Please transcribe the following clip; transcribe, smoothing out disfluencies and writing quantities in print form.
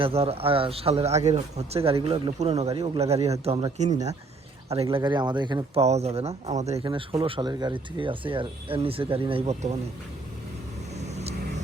2000 সালের আগের হচ্ছে গাড়িগুলো, এগুলো পুরোনো গাড়ি, ওগুলা গাড়ি হয়তো আমরা কিনি না। আর এগুলা গাড়ি আমাদের এখানে পাওয়া যাবে না। আমাদের এখানে 16 সালের গাড়ি থেকেই আছে, আর এর নিচে গাড়ি নাই বর্তমানে।